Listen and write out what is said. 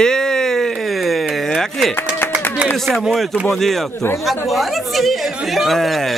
Aqui. Isso é muito bonito. Agora sim, viu? É.